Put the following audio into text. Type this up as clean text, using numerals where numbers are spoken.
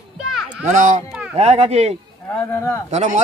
দাঁড়া, হ্যাঁ কাকি, তাহলে।